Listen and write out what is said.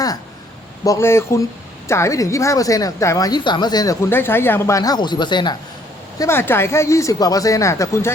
บอกเลยคุณจ่ายไม่ถึง 25%อ่ะจ่ายประมาณ 23%แต่คุณได้ใช้ยางประมาณ 5-60%อ่ะ ใช่ป่ะจ่ายแค่ 20 กว่าเปอร์เซ็นต์อ่ะแต่คุณใช้